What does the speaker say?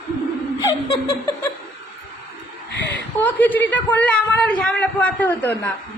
ও খিচুড়িটা করলে আমার আর ঝামেলা পোয়াতে হতো না।